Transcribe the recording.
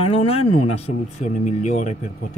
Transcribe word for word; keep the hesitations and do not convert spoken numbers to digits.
Ma non hanno una soluzione migliore per poter